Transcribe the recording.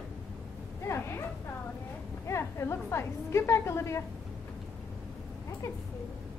Yeah. Yeah, it looks like. Scoot back, Olivia. I could see.